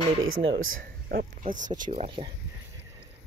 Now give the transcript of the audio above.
Maybe's nose. Oh, let's switch you around here.